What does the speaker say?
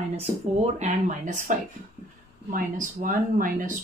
-4 and -5, -1, -2.